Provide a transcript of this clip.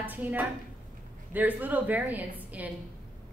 Latina, there's little variance in